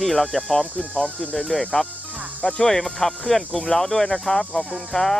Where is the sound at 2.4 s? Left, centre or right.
Left.